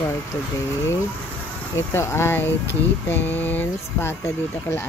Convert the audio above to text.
For today. Ito ay kitten spotted dito kala.